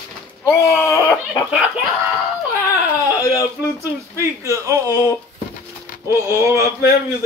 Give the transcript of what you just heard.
Oh! Wow! I got a Bluetooth speaker. Uh-oh. Uh-oh, I play music.